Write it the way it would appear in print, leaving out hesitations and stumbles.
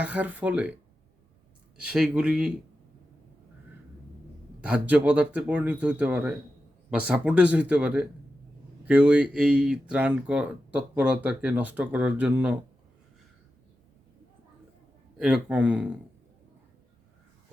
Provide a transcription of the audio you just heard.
রাখার ফলে সেইগুলি ধার্য পদার্থে পরিণত হইতে পারে বা সাপোর্টেজ হইতে পারে। কেউ এই ত্রাণ তৎপরতাকে নষ্ট করার জন্য এরকম।